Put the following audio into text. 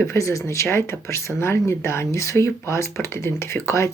Ви зазначаєте персональні дані, свої паспорт, ідентифікацію.